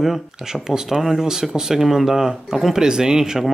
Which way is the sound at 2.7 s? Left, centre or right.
Centre.